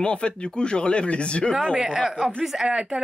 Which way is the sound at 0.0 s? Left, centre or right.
Left.